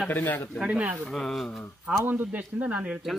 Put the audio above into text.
ಕಡಿಮೆ ಆಗುತ್ತೆ. ಕಡಿಮೆ ಆಗುತ್ತೆ. ಆ ಒಂದು ಉದ್ದೇಶದಿಂದ ನಾನು ಹೇಳ್ತೇನೆ.